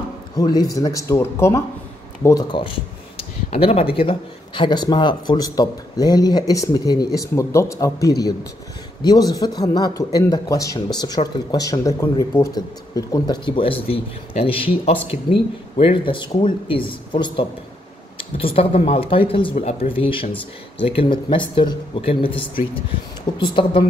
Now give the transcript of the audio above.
Who lives next door, comma, bought a car. عندنا بعد كده حاجة اسمها full stop، اللي هي ليها اسم تاني اسمه ال dot أو period. دي وظيفتها انها to end the question، بس بشرط ال question ده يكون reported وتكون ترتيبه SV، يعني she asked me where the school is full stop. بتستخدم مع ال titles وال abbreviations زي كلمة ماستر وكلمه street، وبتستخدم.